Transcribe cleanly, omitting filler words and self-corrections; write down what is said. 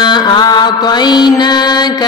أعطيناك.